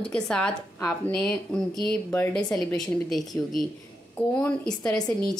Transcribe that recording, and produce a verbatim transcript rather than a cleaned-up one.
के साथ आपने उनकी बर्थडे सेलिब्रेशन भी देखी होगी। कौन इस तरह से नीचे।